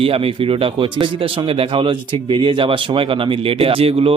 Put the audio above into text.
আমি ভিডিওটা করছি। তার সঙ্গে দেখা হলো ঠিক বেরিয়ে যাওয়ার সময়, কারণ আমি লেটে যেগুলো।